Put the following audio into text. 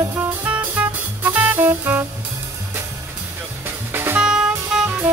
(no speech)